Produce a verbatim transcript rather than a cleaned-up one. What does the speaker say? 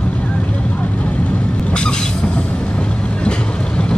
(no speech)